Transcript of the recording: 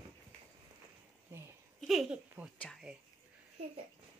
Nih, bocah.